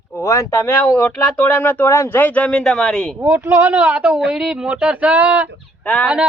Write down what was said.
ઓવે, ને તમે આ ઓટલા તોડામ ને તોડામ જઈ જમીન તમારી. ઓટલો હે ને, આ તો ઓયડી મોટર છે. અને.